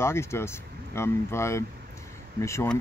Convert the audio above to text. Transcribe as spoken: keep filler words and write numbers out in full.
Sage ich das? Ähm, weil mir schon